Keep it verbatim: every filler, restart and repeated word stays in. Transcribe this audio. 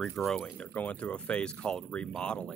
Regrowing. They're going through a phase called remodeling.